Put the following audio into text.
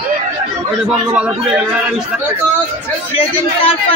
সেদিন তারপর।